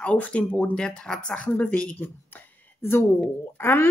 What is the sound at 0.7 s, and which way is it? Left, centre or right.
Speech, centre.